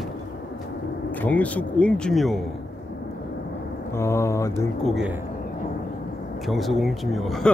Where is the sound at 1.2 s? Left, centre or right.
Centre.